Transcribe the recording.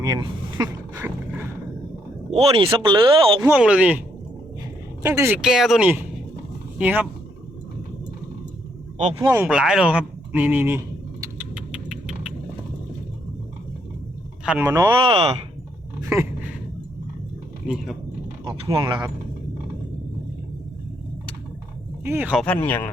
เมียน โอ้ นี่สับปะเลอออกฮวงเลยนี่ ยังแต่สิแก่ตัวนี้ นี่ครับ ออกฮวงหลายแล้วครับ นี่ นี่ นี่ ทันบ่เนาะ นี่ครับ ออกฮวงแล้วครับ นี่เขาพันธุ์อิหยังอะ